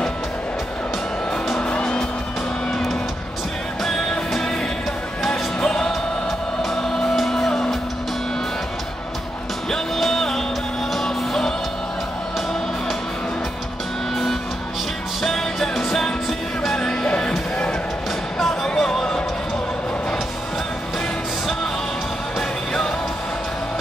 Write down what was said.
Two bare feet on the dashboard. Young love and a love for cheap shades and a tattoo and a by the water. Perfect song on the radio.